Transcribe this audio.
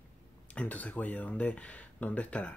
Entonces, oye, ¿dónde estará?